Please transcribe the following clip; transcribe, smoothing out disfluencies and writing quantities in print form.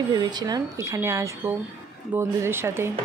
ভেবেছিলাম এখানে আসবো বন্ধুদের সাথে।